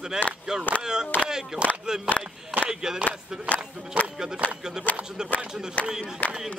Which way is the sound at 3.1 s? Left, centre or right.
Left.